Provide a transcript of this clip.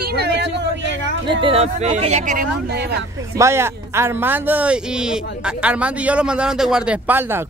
No te da pena. Que ya queremos nueva. Vaya, Armando y yo lo mandaron de guardaespaldas.